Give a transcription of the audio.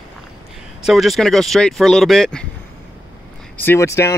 So we're just gonna go straight for a little bit, see what's down.